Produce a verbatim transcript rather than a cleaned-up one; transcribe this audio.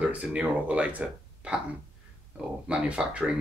Whether it's the newer or the later pattern or manufacturing.